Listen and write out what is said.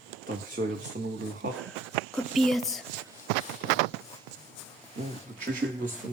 Так, все, я встановлюю хату. Капець. Ну, чуть-чуть.